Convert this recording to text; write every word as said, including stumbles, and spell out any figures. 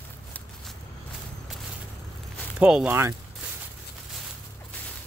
Pull line.